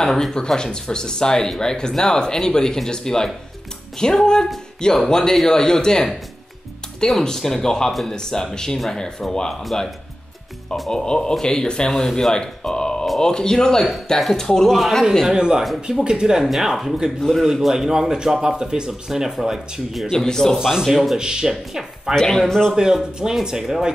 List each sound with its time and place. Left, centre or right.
0.0 s speech: centre
7.1 s speech: centre
10.9 s speech: centre
14.8 s speech: centre
15.2 s speech: centre
15.6 s speech: centre
16.0 s speech: right
16.4 s speech: centre
20.5 s speech: centre
20.8 s speech: centre
21.2 s speech: centre
22.1 s speech: centre
23.4 s speech: centre